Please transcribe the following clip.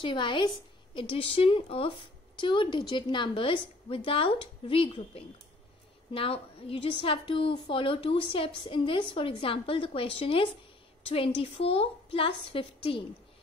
Revise addition of two-digit numbers without regrouping. Now you just have to follow two steps in this. For example, the question is 24 plus 15.